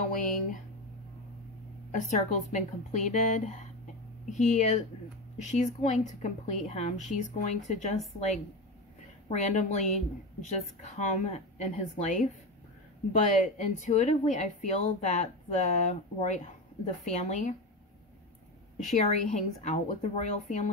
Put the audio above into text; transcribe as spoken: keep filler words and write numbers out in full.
Knowing a circle's been completed. He is, she's going to complete him. She's going to just like randomly just come in his life. But intuitively, I feel that the royal, the family, she already hangs out with the royal family.